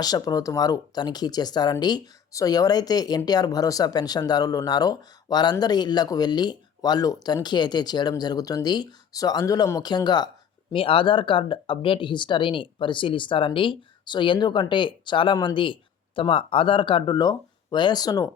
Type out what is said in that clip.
రాష్ట్ర ప్రభుత్వం వారు తనిఖీ చేస్తారండి. సో ఎవరైతే ఎన్టీఆర్ భరోసా పెన్షన్దారులు ఉన్నారో వారందరి ఇళ్లకు వెళ్ళి వాళ్ళు తనిఖీ అయితే చేయడం జరుగుతుంది. సో అందులో ముఖ్యంగా మీ ఆధార్ కార్డ్ అప్డేట్ హిస్టరీని పరిశీలిస్తారండి. సో ఎందుకంటే చాలామంది తమ ఆధార్ కార్డులో వయస్సును